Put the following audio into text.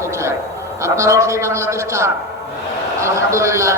চাই। আপনারাও সেই বাংলাদেশ চান? আলহামদুলিল্লাহ।